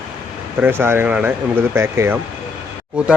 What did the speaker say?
ഇത്രയും സാധനങ്ങളാണ്. നമുക്കിത് പാക്ക് ചെയ്യാം.